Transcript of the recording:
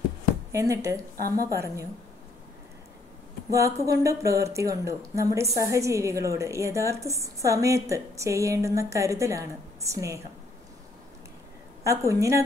എന്നിട്ട് അമ്മ പറഞ്ഞു, വാക്കുകൊണ്ടോ പ്രവൃത്തി കൊണ്ടോ നമ്മുടെ സഹജീവികളോട് യഥാർത്ഥ സമയത്ത് ചെയ്യേണ്ടുന്ന കരുതലാണ് സ്നേഹം. ആ കുഞ്ഞിനത്.